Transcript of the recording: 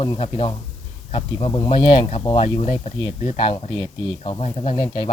นครับพี่น้องครับที่มาเบิ่งมาแย่งครับบ่ว่าอยู่ในประเทศหรือต่างประเทศที่เขามาให้กำลังแรงใจ